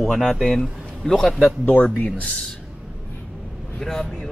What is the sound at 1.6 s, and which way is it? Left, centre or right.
Speech, left.